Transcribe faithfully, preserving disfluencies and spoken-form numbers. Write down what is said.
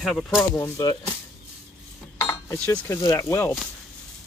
Have a problem, but it's just 'cause of that weld.